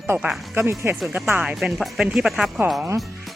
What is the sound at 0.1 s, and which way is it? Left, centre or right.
Speech, right.